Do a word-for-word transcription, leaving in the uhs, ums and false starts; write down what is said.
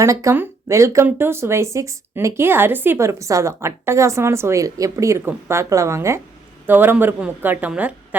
வணக்கம், welcome to சுவை six. இன்றைக்கி அரிசி பருப்பு சாதம் அட்டகாசமான சுவையில் எப்படி இருக்கும் பார்க்கலாம் வாங்க. துவரம்பருப்பு முக்கால் டம்ளர்.